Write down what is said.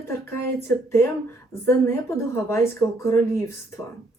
Торкається тем занепаду Гавайського королівства.